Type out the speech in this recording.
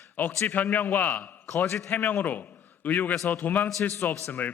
억지 변명과 거짓 해명으로 의혹에서 도망칠 수 없음을.